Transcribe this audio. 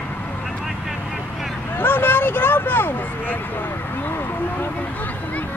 Come on, Maddie, get open!